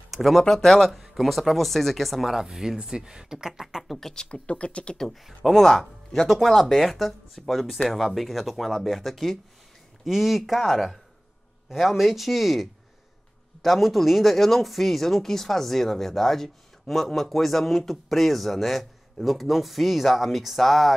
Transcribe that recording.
E vamos lá pra tela, que eu vou mostrar pra vocês aqui essa maravilha desse... Vamos lá, já tô com ela aberta, você pode observar bem que eu já tô com ela aberta aqui. E, cara, realmente tá muito linda. Eu não quis fazer, na verdade, uma coisa muito presa, né? Eu não fiz a mixagem.